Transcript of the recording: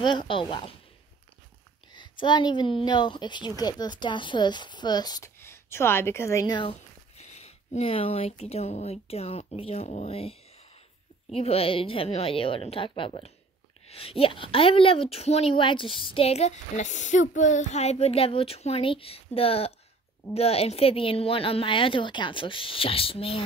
Oh, wow. So I don't even know if you get those dinosaurs first try, because I know. No, like, you don't really. You probably have no idea what I'm talking about, but yeah, I have a level 20 Rajastega and a super hyper level 20, the amphibian one on my other account, so shush, man.